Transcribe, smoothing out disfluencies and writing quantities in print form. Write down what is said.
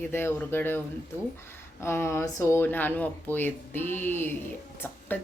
ಇದೆ ಹೊರಗಡೆ ಅಂತೂ. ಸೊ ನಾನು ಅಪ್ಪು ಎದ್ದು ಸಖತ್.